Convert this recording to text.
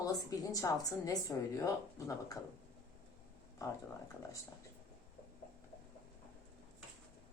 Olası bilinçaltı ne söylüyor? Buna bakalım. Pardon arkadaşlar.